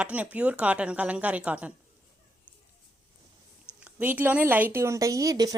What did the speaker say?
Cotton, pure cotton, Kalamkari cotton. వీటిలోనే light ఉంటాయి, different.